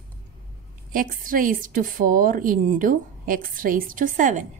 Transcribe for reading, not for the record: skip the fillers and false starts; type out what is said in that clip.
X raise to 4 into x raise to 7.